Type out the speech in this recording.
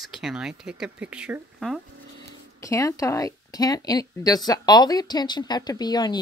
Can I take a picture? Huh? Can't I? Can't any, does all the attention have to be on